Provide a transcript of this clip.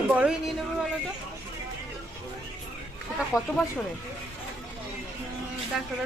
বড়ই নিয়ে নেবো বলো তো। ওটা কত বছরের? দেখো।